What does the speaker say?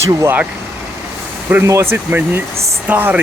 Чувак приносить мені старий.